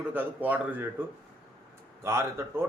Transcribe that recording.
కాదు, క్వాడ్రాజెట్ కార్ అయితే.